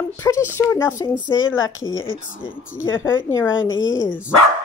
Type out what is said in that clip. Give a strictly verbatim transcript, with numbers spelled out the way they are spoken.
I'm pretty sure nothing's there, Lucky. It's, it's you're hurting your own ears.